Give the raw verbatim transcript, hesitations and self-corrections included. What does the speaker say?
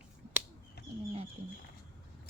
Ano natin.